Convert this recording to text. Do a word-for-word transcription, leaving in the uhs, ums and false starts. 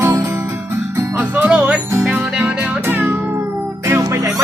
เอาโซโล่เว้ยแนวแนวแนวแนวแนวไม่ใช่